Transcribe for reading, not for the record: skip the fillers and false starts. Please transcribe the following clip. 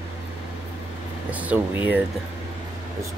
This is a weird. This